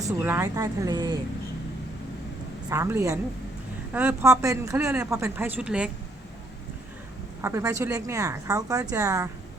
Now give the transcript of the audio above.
สู่ร้ายใต้ทะเล สามเหรียญ เออ พอเป็นเขาเรียกอะไรพอเป็นไพ่ชุดเล็ก พอเป็นไพ่ชุดเล็กเนี่ยเขาก็จะ